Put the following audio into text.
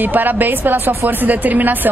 E parabéns pela sua força e determinação.